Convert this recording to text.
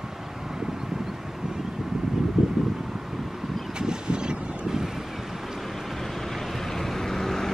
(no speech)